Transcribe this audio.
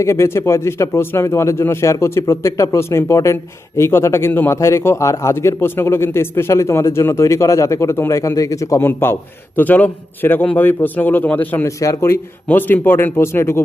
থেকে বেছে 35টা প্রশ্ন আমি তোমাদের জন্য শেয়ার করছি। প্রত্যেকটা প্রশ্ন ইম্পর্টেন্ট, এই কথাটা কিন্তু মাথায় রেখো। আর আজকের প্রশ্নগুলো কিন্তু স্পেশালি তোমাদের জন্য তৈরি করা, যাতে করে তোমরা এখান থেকে কিছু কমন পাও। তো চলো সেরকমভাবেই প্রশ্নগুলো তোমাদের সামনে শেয়ার করি। মোস্ট ইম্পর্টেন্ট প্রশ্ন এটুকু।